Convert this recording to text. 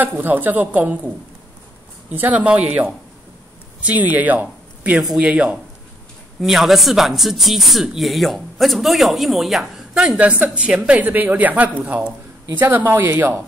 骨头叫做肱骨，你家的猫也有，金鱼也有，蝙蝠也有，鸟的翅膀你吃鸡翅也有，哎，怎么都有，一模一样。那你的前背这边有两块骨头，你家的猫也有。